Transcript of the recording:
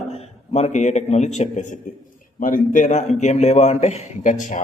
మనకి ఏ టెక్నాలజీ చెప్పేసిద్ది. మరి ఇంతేనా, ఇంకేం లేవా అంటే ఇంకా చాలా.